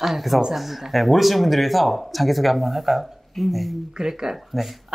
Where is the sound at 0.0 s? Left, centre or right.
Centre.